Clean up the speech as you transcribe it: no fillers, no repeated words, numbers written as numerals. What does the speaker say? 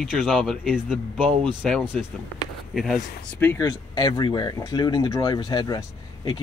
Features of it is the Bose sound system. It has speakers everywhere, including the driver's headrest. It